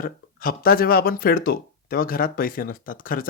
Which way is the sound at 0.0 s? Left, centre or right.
Left.